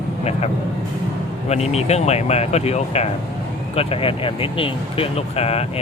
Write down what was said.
นะครับ วันนี้มีเครื่องใหม่มาก็ถือโอกาสก็จะแอนแอนนิดนึงเครื่องลูกค้า